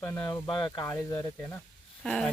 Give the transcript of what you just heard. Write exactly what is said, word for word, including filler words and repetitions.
पण बघा काळे जरत आहे ना. हा.